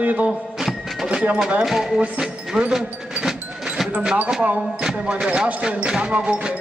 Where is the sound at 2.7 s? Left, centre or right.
Centre.